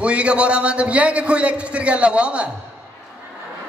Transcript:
To'yiga boraman deb yangi ko'ylak tiktirganlar bormi?